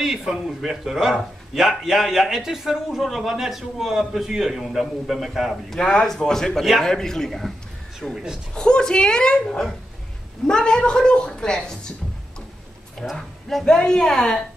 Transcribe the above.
Lief van oes wichter, hoor. Ja, ja, ja, het is veur oes ook nog wel net zo plezier, jong, dat moe bij mekaar blieven. Ja, is woar, zit, maar doar heb je geliek aan. Zo is het. Goed, heren. Maar we hebben genoeg gekletst. Ja. Wij